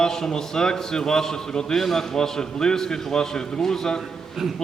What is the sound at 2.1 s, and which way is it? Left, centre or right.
A man's voice, left.